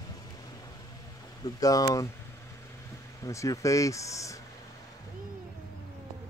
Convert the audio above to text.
Look down. Let me see your face.